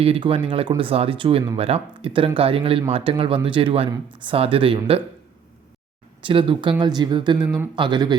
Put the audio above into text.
സ്വീകരിക്കുവാൻ നിങ്ങളെക്കൊണ്ട് സാധിച്ചു എന്നും വരാം. ഇത്തരം കാര്യങ്ങളിൽ മാറ്റങ്ങൾ വന്നു ചേരുവാനും സാധ്യതയുണ്ട്. ചില ദുഃഖങ്ങൾ ജീവിതത്തിൽ നിന്നും അകലുകയും.